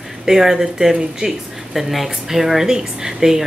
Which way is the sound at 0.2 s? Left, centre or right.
Centre.